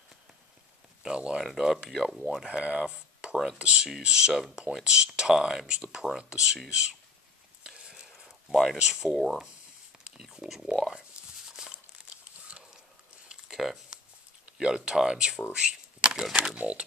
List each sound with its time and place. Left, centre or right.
1.0 s speech: centre
1.4 s speech: centre
2.4 s speech: right
4.3 s speech: centre
4.8 s speech: centre
7.6 s a sound: centre
8.7 s speech: centre
9.1 s speech: centre
10.1 s speech: centre
10.9 s a sound: centre
13.3 s a sound: centre
14.6 s speech: centre
15.5 s a sound: centre
16.5 s speech: right